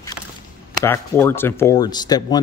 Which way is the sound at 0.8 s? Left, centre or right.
Centre.